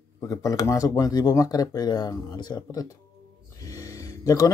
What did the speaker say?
Porque para lo que más se ocupan este tipo de máscaras es para ir a hacer las protestas. Ya con